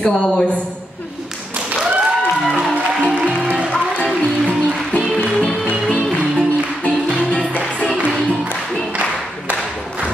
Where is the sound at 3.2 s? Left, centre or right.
Right.